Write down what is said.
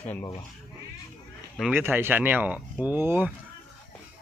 แม่นบ่วะ หนึ่งฤทัยชาแนลโอ้